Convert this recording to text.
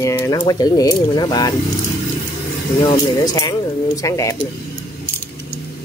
Nó không có chữ nghĩa nhưng mà nó bền. Nhôm này nó sáng, sáng đẹp nè.